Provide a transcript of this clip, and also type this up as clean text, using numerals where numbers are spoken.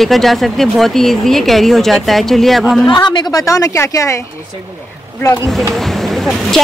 लेकर जा सकते हैं, बहुत ही ईजी है, कैरी हो जाता है। चलिए अब हम, हाँ मेरे को बताओ ना क्या क्या है व्लॉगिंग के लिए।